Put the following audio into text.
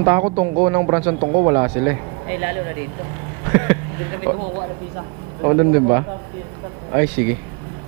Punta ako Tungko ng branch ng Tungko, wala sila eh. Ay, lalo na dito. Doon kami kumukuha ng pisa. Oh, doon din ba? Ay, sige.